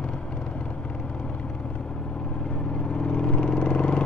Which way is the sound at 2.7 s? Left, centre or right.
Left.